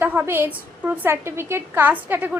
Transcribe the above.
হবে, age proof certificate, caste category.